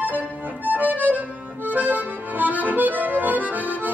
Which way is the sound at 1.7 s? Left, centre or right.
Right.